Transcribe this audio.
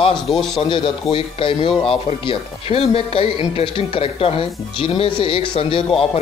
खास दोस्त संजय दत्त को एक कैमियो ऑफर किया था। फिल्म में कई इंटरेस्टिंग कैरेक्टर हैं, जिनमें से एक संजय को ऑफर।